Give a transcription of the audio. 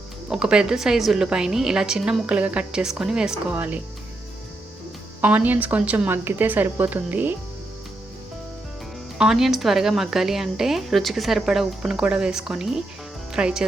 ఒక పెద్ద సైజు ఉల్లిపాయని ఇలా చిన్న ముక్కలుగా కట్ చేసుకొని వేసుకోవాలి. ఆనియన్స్ కొంచెం మగ్గితే సరిపోతుంది. ఆనియన్స్ త్వరగా మగ్గాలి అంటే రుచికి సరిపడా ఉప్పును కూడా వేసుకొని ఫ్రై.